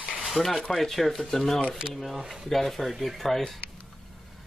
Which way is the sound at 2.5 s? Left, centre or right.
Centre.